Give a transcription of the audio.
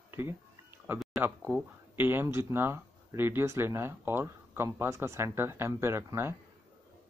ठीक है, अभी आपको AM जितना रेडियस लेना है और कंपास का सेंटर M पे रखना है।